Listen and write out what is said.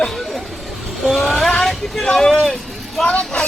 अरे किती?